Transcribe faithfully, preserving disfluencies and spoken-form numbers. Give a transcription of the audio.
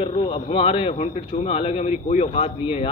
कर रहे हो। अब हम आ रहे हैं हॉन्टेड शो में, हालांकि मेरी कोई औकात नहीं है यार।